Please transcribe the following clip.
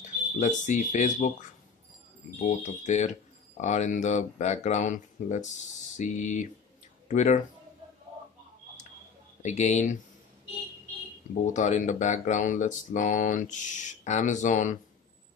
Let's see Facebook, both of there are in the background. Let's see Twitter, again both are in the background. Let's launch Amazon.